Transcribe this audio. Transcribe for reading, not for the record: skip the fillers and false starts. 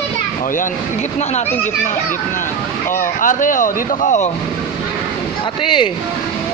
Oh, yan. Gitna natin, gitna, gitna. Oh, ate, oh, dito ka, oh. Ate.